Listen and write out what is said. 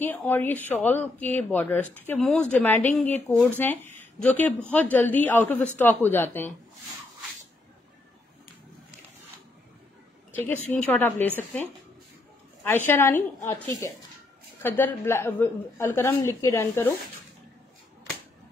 और ये शॉल के बॉर्डर्स, ठीक है। मोस्ट डिमांडिंग ये कोड्स हैं जो कि बहुत जल्दी out of stock हो जाते हैं, ठीक है। स्क्रीनशॉट आप ले सकते हैं। आयशा रानी, ठीक है, खदर अलकरम लिख के डन करो।